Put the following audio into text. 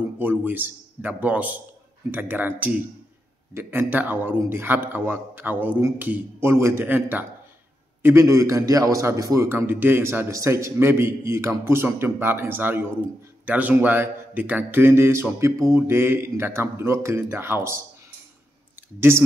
Room always, the boss, the guarantee, they enter our room, they have our room key, always they enter. Even though you can dey outside before you come, they dey inside the search. Maybe you can put something bad inside your room. That is why they can clean it. Some people, they in the camp do not clean the house. This.